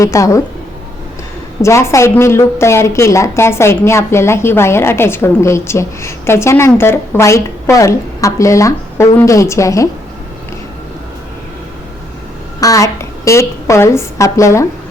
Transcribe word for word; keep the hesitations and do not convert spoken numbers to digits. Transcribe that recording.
घेत आहोत. ज्या साईडने लूप तयार केला त्या साईडने आपल्याला ही वायर अटॅच करून घ्यायची आहे. त्याच्यानंतर व्हाईट पर्ल आपल्याला ओवून घ्यायची आहे. आठ एट पर्ल्स आपल्याला.